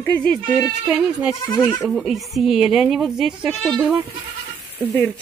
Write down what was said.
Здесь дырочка, они, значит, вы съели они вот здесь все, что было. Дырочка.